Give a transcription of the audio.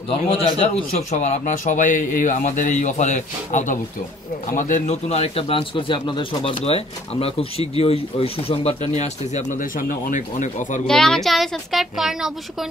ধর্ম যার যার, উৎসব সবার। আপনারা সবাই এই আমাদের এই অফারে আওতাভুক্ত। আমাদের নতুন আরেকটা ব্রাঞ্চ করছি আপনাদের সবার দোয়ায়। আমরা খুব শীঘ্রই ওই সুসংবাদটা নিয়ে আসতেছি আপনাদের সামনে, অনেক অনেক অফারগুলো। যারা আমার চ্যানেল সাবস্ক্রাইব করেন অবশ্যই করে।